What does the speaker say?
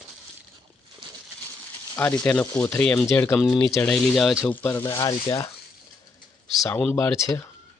આ રીતે એનો કોથળી એમઝેડ કંપનીની ચડાયેલી જ આવે છે ઉપર અને આ રીતે આ સાઉન્ડ બાર છે.